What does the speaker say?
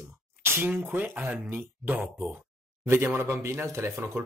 5 anni dopo. Vediamo la bambina al telefono col